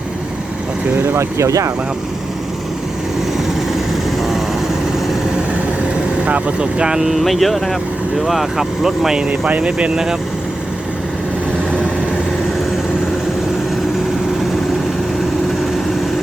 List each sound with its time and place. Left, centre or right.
1.0 s speech: right
6.2 s speech: right
7.2 s speech: centre